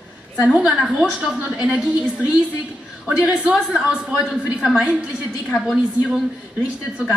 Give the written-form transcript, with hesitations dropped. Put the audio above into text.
Sein Hunger nach Rohstoffen und Energie ist riesig und die Ressourcenausbeutung für die vermeintliche Dekarbonisierung richtet sogar